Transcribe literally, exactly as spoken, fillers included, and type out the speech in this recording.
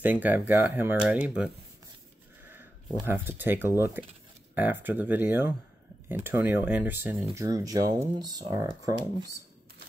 Think I've got him already, but we'll have to take a look after the video. Antonio Anderson and Drew Jones are our chromes.